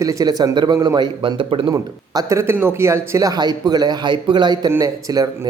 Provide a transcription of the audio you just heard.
ചില സന്ദർഭങ്ങളുമായി ബന്ധപ്പെടുന്നുമുണ്ട്. അത്തരത്തിൽ നോക്കിയാൽ ചില ഹൈപ്പുകളെ ഹൈപ്പുകളായി തന്നെ ചിലർ.